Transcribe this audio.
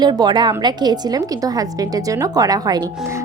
বড়া আমরা খেয়েছিলাম, কিন্তু হাজব্যান্ডের জন্য করা হয়নি।